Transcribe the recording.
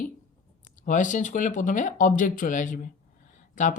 Voice change করলে প্রথমে object চলে আসবে, তারপর।